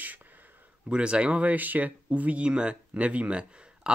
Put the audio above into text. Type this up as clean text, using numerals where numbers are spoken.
Bude zajímavé ještě, uvidíme, nevíme.